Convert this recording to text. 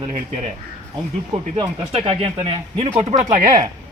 ಹೇಳ್ತಾರೆ. ಅವ್ನು ದುಡ್ಡು ಕೊಟ್ಟಿದ್ದು ಅವ್ನ ಕಷ್ಟಕ್ಕಾಗಿ ಅಂತಾನೆ, ನೀನು ಕೊಟ್ಬಿಡತ್ಲಾಗೆ.